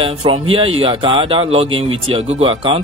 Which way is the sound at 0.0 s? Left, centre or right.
Right.